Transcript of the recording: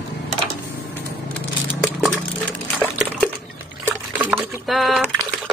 Ini kita.